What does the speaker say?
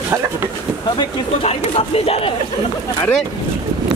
अरे अबे किसको गाड़ी के साथ ले जा रहे हैं? अरे।